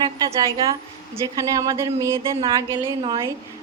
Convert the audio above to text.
একটা জায়গা যেখানে আমাদের মেয়েদের না গেলেই নয়।